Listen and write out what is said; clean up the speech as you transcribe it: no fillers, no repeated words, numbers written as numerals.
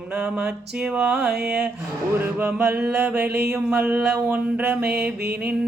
நமச்சிவாய. உருவமல்ல வெளியும் அல்ல ஒன்றமேவி.